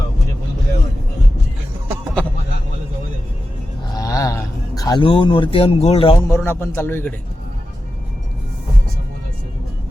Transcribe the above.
म्हणजे भुलभुलैया वाटतं. मला जवळ आहे. हा, खालून वरती येऊन गोल राऊंड मारून आपण चाललो इकडे. समोर असेल.